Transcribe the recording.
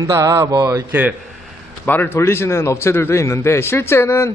된다 뭐 이렇게 말을 돌리시는 업체들도 있는데, 실제는.